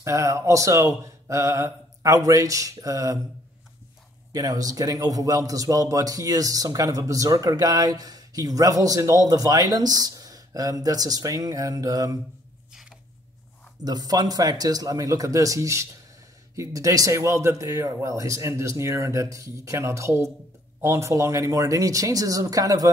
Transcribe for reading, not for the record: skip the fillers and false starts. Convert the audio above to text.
Also, Outrage, you know, is getting overwhelmed as well, but he is some kind of a berserker guy. He revels in all the violence. That's his thing. And the fun fact is, I mean, look at this. They say, well, that they are, well, his end is near and that he cannot hold on for long anymore. And then he changes some kind of